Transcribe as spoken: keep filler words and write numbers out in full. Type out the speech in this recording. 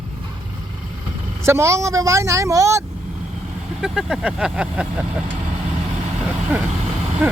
สมองเอาไปไว้ไหนหมด